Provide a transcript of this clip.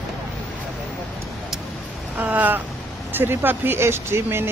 Tiri paPhD.